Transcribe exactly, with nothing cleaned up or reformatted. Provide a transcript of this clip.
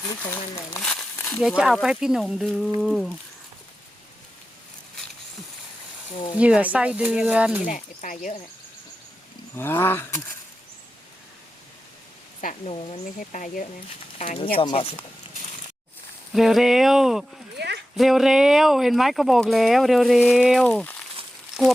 ลูกของมันหน่อยนะ เดี๋ยวจะเอาไปให้พี่หนงดู โอ้ เหยื่อไส้เดือน นี่แหละไอ้ปลาเยอะน่ะ ว้า สระโหนงมันไม่ใช่ปลาเยอะนะปลาเงียบเชียว เร็วเร็วเร็วเร็วๆเห็นไหมก็บอกแล้วเร็วเร็วๆกลัว